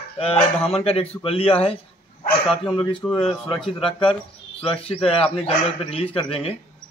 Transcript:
धामन का रेस्क्यू कर लिया है और साथ ही हम लोग इसको सुरक्षित रखकर सुरक्षित अपने जंगल पर रिलीज कर देंगे।